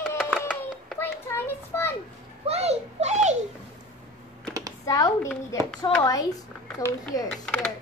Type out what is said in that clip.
Yay! Playtime is fun! Play, play! So they need their toys. So here's their